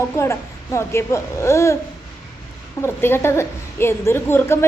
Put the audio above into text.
നോക്കുവാണ്. നോക്കിയപ്പോൾ വൃത്തികെട്ടത്, എന്തൊരു കൂർക്കം.